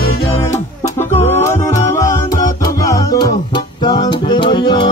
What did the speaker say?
Lleven con una banda tocando, cántelo yo.